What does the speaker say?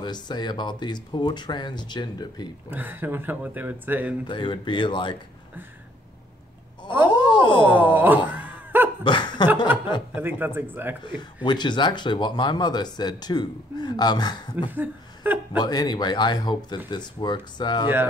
Say about these poor transgender people? I don't know what they would say. They would be like, oh! I think that's exactly. Which is actually what my mother said too. Well, anyway, I hope that this works out. Yeah.